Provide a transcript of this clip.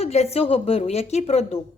Для цього беру який продукт?